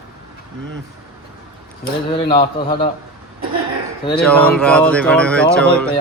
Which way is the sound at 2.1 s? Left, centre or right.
Centre.